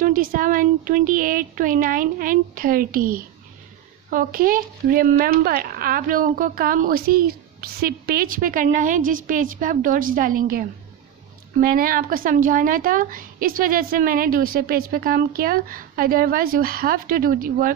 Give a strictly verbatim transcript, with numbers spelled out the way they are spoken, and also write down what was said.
twenty seven, twenty eight, twenty nine and thirty. Okay, remember आप लोगों को काम उसी से पेज पे करना है जिस पेज पे आप डॉट्स डालेंगे। मैंने आपको समझाना था, इस वजह से मैंने दूसरे पेज पे काम किया, otherwise you have to do work.